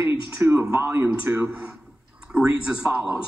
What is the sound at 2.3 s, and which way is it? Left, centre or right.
Speech, right.